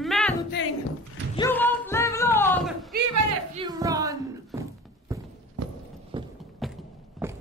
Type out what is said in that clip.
Man-thing! You won't live long, even if you run!